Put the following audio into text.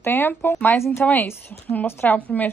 Tempo. Mas então é isso. Vou mostrar o primeiro.